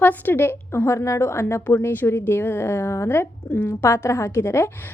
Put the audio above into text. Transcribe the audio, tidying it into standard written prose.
First day Horanadu Annapoorneshwari ಅಂದರೆ ಪಾತ್ರ ಹಾಕಿದ್ದಾರೆ.